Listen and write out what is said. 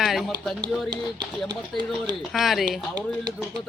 ನಮ್ಮ ತಂದೆಯವರಿಗೆ 85 ರೀ. ಹಾ ರೀ. ಅವರು ಇಲ್ಲಿ ದುಡ್ಕೋತ.